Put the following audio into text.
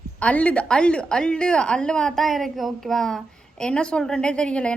அள்ளுது அள்ளு அள்ளு அள்ளுவா தான் இருக்குது. ஓகேவா? என்ன சொல்கிறேன்னே தெரியல.